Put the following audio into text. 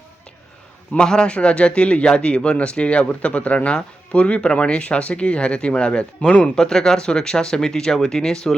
महाराष्ट्र राज्यातील यादी व नसलेल्या वृत्तपत्रांना पूर्वीप्रमाणे शासकीय जाहिराती मिळाव्यात म्हणून पत्रकार सुरक्षा समितीच्या वतीने.